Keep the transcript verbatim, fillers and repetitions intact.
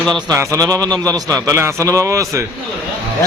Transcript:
জানোস না? হাসানের বাবার নাম জানোস না? তাহলে হাসানের বাবা আছে।